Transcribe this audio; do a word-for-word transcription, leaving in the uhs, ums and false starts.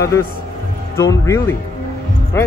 Others don't really. Right?